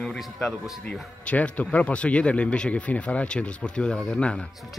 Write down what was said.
Un risultato positivo. Certo, però posso chiederle invece che fine farà il centro sportivo della Ternana?